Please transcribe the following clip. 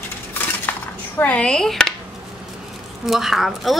Tray. We'll have a